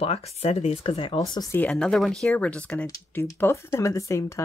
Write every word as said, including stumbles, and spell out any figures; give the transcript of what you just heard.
box set of these because I also see another one here. We're just gonna do both of them at the same time.